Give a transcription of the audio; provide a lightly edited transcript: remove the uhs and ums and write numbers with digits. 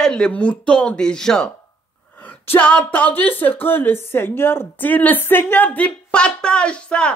Les moutons des gens. Tu as entendu ce que le Seigneur dit. Le Seigneur dit, partage ça.